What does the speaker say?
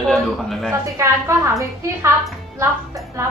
เดินดูครั้งแรก สติการก็ถามอีกพี่ครับรับ